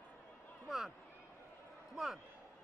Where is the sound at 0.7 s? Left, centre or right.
Centre.